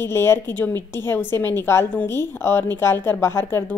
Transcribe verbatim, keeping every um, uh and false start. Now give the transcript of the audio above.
Layer की जो मिट्टी है उसे मैं निकाल दूंगी और निकाल कर बाहर कर दूंगी।